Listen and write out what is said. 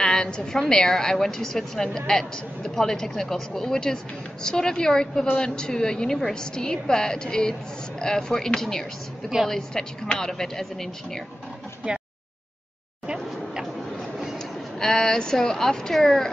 And so from there, I went to Switzerland at the Polytechnical School, which is sort of your equivalent to a university, but it's for engineers. The goal is that you come out of it as an engineer. Yeah. Yeah. So after